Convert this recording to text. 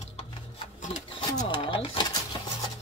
Because